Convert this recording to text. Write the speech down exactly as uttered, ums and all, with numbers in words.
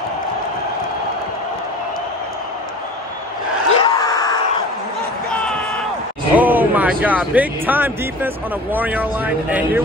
Oh my God, big time defense on the one yard line, and here